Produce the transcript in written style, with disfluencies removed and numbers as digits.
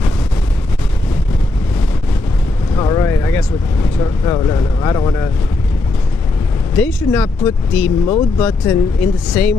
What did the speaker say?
All right, I guess we turn, oh, no, I don't want to. They should not put the mode button in the same